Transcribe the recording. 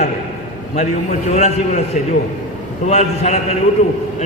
આવે. મારી ઉંમર 84 વર્ષ છે. જો સવારથી 3:30 ઉઠું.